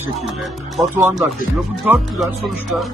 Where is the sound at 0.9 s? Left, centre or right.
Centre.